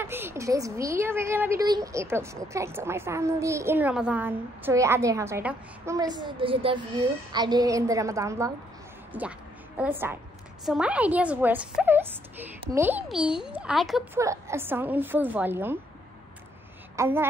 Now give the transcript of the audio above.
In today's video, we're gonna be doing April Fool pranks on my family in Ramadan. So we're at their house right now. Remember, this is the Jeddah view I did in the Ramadan vlog? Yeah, but let's start. So my ideas were, first, maybe I could put a song in full volume and then